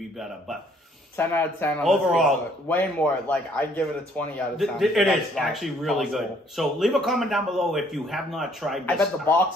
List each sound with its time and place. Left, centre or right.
1.1 s a man's voice: centre